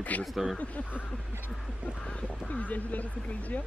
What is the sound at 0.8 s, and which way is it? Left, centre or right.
Speech, left.